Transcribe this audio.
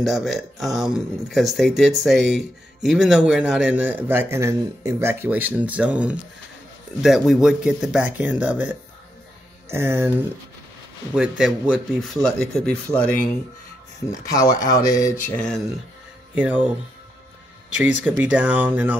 Of it, because they did say, even though we're not in an evacuation zone, that we would get the back end of it, and there would be flood. It could be flooding and power outage, and trees could be down and all.